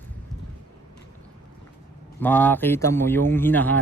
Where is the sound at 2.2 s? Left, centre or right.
Centre.